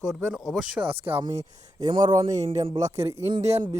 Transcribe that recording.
করবেন। অবশ্যই আজকে আমি এমআর রনি ইন্ডিয়ান ব্লকের ইন্ডিয়ান।